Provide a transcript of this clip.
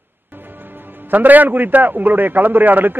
சந்திரயான் குறித்த உங்களுடைய கலந்துரையாடலுக்கு.